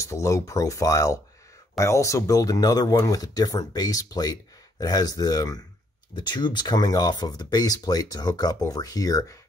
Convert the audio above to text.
The low profile. I also build another one with a different base plate that has the tubes coming off of the base plate to hook up over here.